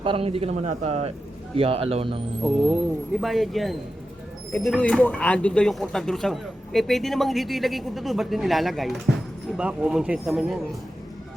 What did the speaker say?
Parang hindi ka naman ata i-allow ng. Oo, may bayad yan. Eh, biruin mo, andun daw yung kontador sa... Eh, pwede namang dito ilagay yung kontador, ba't doon ilalagay? Diba? Common sense naman yan. Eh.